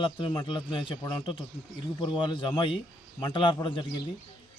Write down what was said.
మంటలు వస్తున్నాయని చెప్పడంతో ఇరుగు పొరుగు వాళ్ళు జమ అయ్యి మంటలు ఆర్పడం జరిగింది.